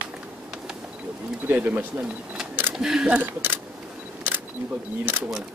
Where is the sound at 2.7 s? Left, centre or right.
Centre; by 3.6 s right.